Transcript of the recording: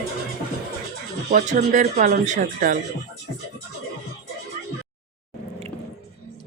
পছন্দের পালং শাক ডাল।